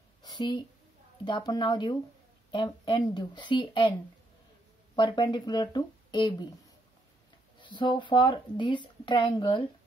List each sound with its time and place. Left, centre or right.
0.2 s a sound: centre
1.2 s speech: centre
4.9 s speech: centre
7.6 s speech: centre